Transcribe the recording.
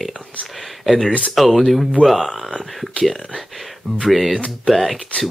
And there's only one who can bring it back to.